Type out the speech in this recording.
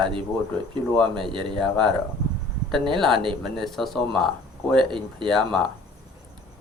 စေဖို့အတွက်ပြုလုပ်ရမယ့်ယတြာကတော့တနင်္လာနေ့မနက်စောစောမှာကိုယ့်ရဲ့အိမ်ဘုရားမှာ။